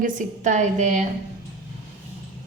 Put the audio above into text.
ಸಿಗ್ತಾ ಇದೆ.